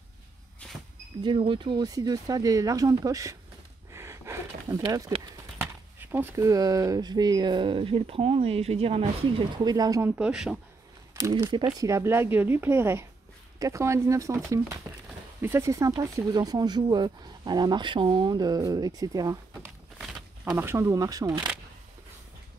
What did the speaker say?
J'ai le retour aussi de ça, de l'argent de poche. Ça me fait rire parce que je pense que je vais le prendre et je vais dire à ma fille que j'ai trouvé de l'argent de poche. Et je sais pas si la blague lui plairait. 99 centimes. Mais ça, c'est sympa si vos enfants jouent à la marchande, etc. À marchande ou au marchand. Hein.